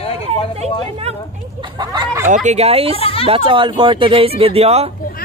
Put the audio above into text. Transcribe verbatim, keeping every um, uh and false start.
Okay guys, that's all for today's video.